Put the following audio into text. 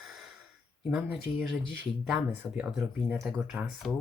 I mam nadzieję, że dzisiaj damy sobie odrobinę tego czasu.